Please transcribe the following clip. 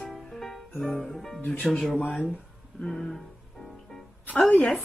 Do you change your mind? Oh yes.